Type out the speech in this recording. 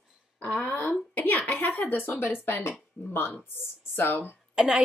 And yeah, I have had this one, but it's been months. So. And I